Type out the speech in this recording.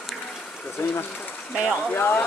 有声音吗？没有。